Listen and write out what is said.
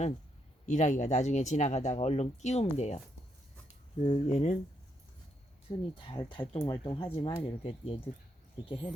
일하기가 나중에 지나가다가 얼른 끼우면 돼요. 얘는 손이 달똥말똥 하지만 이렇게 얘도 이렇게 해.